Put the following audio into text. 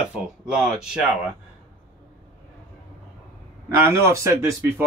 Large shower. Now I know I've said this before.